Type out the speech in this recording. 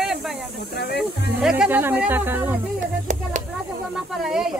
Otra vez. Es que no podemos estar así, yo sentí que la plaza fue más para ella.